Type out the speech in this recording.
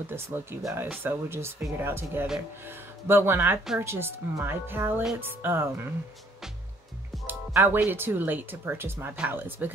With this look, you guys, so we'll just figure it out together. But when I purchased my palettes, I waited too late to purchase my palettes because